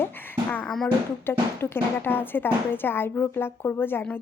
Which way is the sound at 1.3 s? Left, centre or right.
Left.